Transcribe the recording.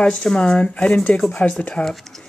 Them on. I didn't decoupage the top.